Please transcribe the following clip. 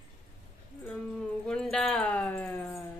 ನಮ್ಮ ಗುಂಡ.